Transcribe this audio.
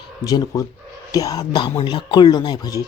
जेणेकरून त्या धामणला कळलं नाही पाहिजे.